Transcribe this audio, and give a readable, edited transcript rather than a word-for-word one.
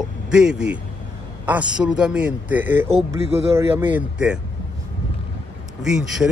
Devi assolutamente e obbligatoriamente vincere.